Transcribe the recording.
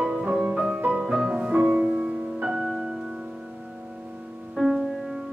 (no speech)